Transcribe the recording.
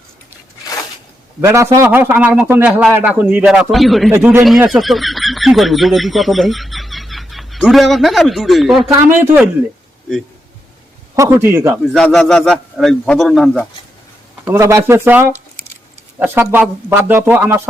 বেড়া সহ হস আমার মতন একলা এটাকে নিয়ে বেড়াতো, এই দূরে নিয়ে এসে তো কি করবি? দূরে দি কত দেখি। দূরে আমাকে না, আমি দূরে। তোর কামে তো এলে হকটি কাম। তুই যা যা যা যা, এই ভদ্র নাম যা। তোমরা বাইসে চাও, সাত বাদ দাও তো আমার।